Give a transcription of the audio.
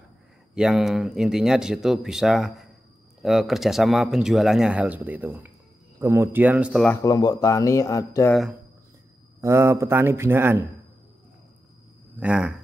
Yang intinya di situ bisa kerjasama penjualannya, hal seperti itu. Kemudian setelah kelompok tani ada petani binaan. Nah,